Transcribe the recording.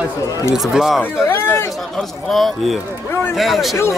It's a vlog. Oh, it's a vlog? Yeah. Gang shit, man.